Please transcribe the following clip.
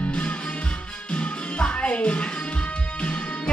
5.